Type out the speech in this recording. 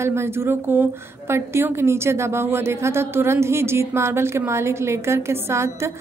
मजदूरों को पट्टियों के नीचे दबा हुआ देखा था। तुरंत ही जीत मार्बल के मालिक लेकर के साथ।